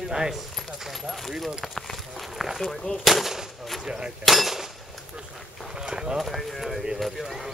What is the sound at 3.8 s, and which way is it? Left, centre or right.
Speech, centre.